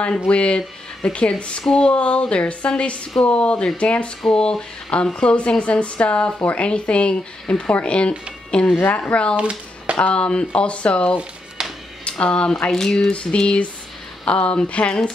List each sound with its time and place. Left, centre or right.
0.3 s speech: left
8.6 s speech: left
8.9 s speech: left
9.4 s speech: right
9.9 s speech: left
12.7 s speech: centre
13.1 s speech: left